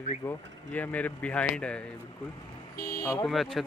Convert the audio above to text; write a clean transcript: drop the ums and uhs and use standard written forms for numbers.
We go, ये मेरे behind है ये बिल्कुल। आपको मैं अच्छा।